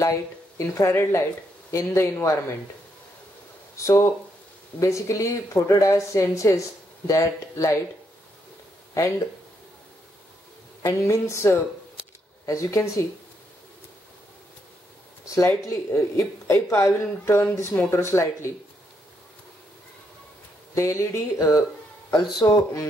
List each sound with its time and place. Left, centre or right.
0.0 s speech: left
3.7 s speech: left
8.9 s speech: left
10.8 s speech: left
15.2 s speech: left
20.7 s speech: left
22.1 s speech: left